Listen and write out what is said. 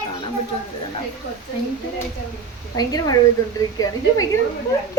കാണാൻ പറ്റുന്നില്ല. ഭയങ്കര ഭയങ്കര മഴ പെയ്തോണ്ടിരിക്കുകയാണ്. എനിക്ക് ഭയങ്കര.